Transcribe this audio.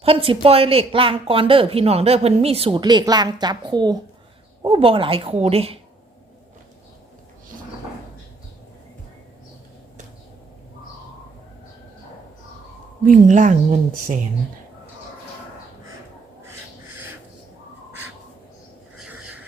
เพิ่นสิปล่อยเลขล่างก่อนเด้อพี่น้องเด้อเพิ่นมีสูตรเลขล่างจับคู่ โอ้บ่หลายคู่เด้ วิ่งล่างเงินแสน